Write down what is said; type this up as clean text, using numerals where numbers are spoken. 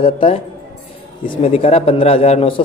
जाता है। इसमें दिखा रहा है 15,900।